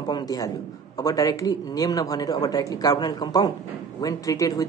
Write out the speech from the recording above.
Compound दिइहाल्यो। अब directly name नभनेर अब directly carbonyl compound when treated with।